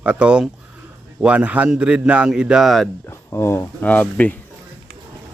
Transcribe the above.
Katong 100 na ang edad. Oh, grabe.